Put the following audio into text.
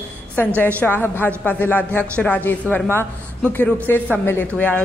संजय शाह, भाजपा जिला अध्यक्ष राजेश वर्मा मुख्य रूप से सम्मिलित हुए।